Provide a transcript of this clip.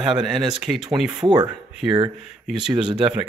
I have an NSK 24 here. You can see there's a definite